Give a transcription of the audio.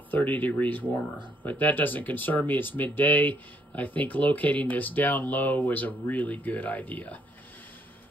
30 degrees warmer. But that doesn't concern me. It's midday. I think locating this down low was a really good idea.